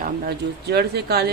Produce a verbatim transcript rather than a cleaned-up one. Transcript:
आंवला जूस जड़ से काले।